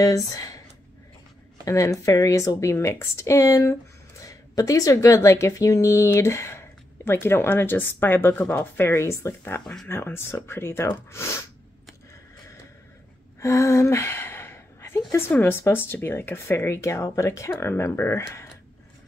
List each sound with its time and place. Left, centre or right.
0.0 s speech: left
1.7 s speech: left
4.2 s a sound: left
5.0 s speech: left
5.5 s speech: left
8.9 s speech: left
9.8 s speech: left
13.4 s gasp: left
15.4 s speech: left